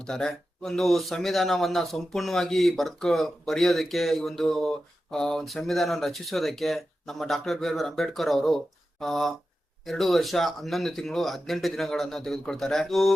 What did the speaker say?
ಒಂದು ಸಂವಿಧಾನವನ್ನ ಸಂಪೂರ್ಣವಾಗಿ ಬರೆಯೋದಕ್ಕೆ, ಈ ಒಂದು ಸಂವಿಧಾನ ರಚಿಸೋದಕ್ಕೆ ನಮ್ಮ doctor B R. Ambedkar ಅವರು 2 ವರ್ಷ 11 ತಿಂಗಳು 18 ದಿನಗಳನ್ನು ತೆಗೆದುಕೊಳ್ತಾರೆ. ಇದು.